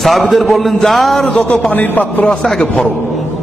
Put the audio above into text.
সাহাবীদের বললেন, যার যত পানির পাত্র আছে আগে ভরো।